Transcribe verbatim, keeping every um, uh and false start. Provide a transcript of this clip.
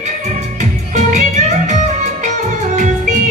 (no speech)